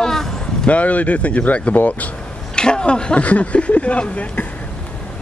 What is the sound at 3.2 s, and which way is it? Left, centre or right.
Speech, left.